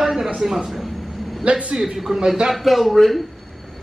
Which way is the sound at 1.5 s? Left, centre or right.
Right.